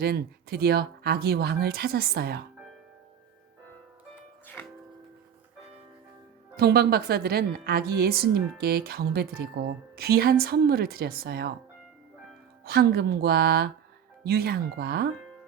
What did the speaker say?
드디어 아기 왕을 찾았어요. 동방 박사들은 아기 예수님께 경배드리고 귀한 선물을 드렸어요. 황금과 유향과.